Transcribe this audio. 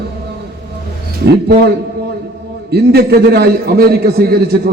ഇപ്പോൾ ഇന്ത്യക്കെതിരായി അമേരിക്ക സ്വീകരിച്ചിട്ടുള്ള.